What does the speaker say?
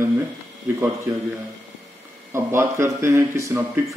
में रिकॉर्ड किया गया है। अब बात करते हैं कि सिनॉप्टिक।